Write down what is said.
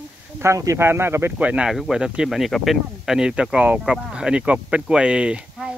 ทางที่ผ่านมาก็เป็นกล้วยนาคือกล้วยทับทิมอันนี้ก็เป็นอันนี้ตะกอกับอันนี้ก็เป็นกล้วย ไผ่